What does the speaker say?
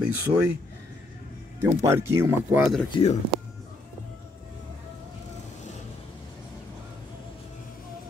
Abençoe. Tem um parquinho, uma quadra aqui, ó.